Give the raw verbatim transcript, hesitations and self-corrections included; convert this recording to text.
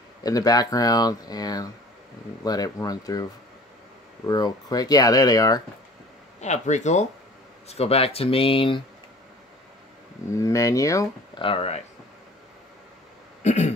In the background and let it run through real quick. Yeah, there they are. Yeah, pretty cool. Let's go back to main menu. All right.